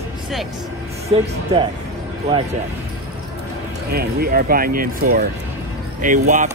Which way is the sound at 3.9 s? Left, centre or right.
Right.